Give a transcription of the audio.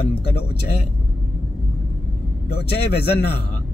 Cái độ trễ về dân ở.